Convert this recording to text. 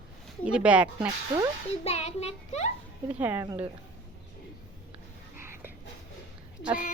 ఇది back neck. ఇది back neck. ఇది హ్యాండ్.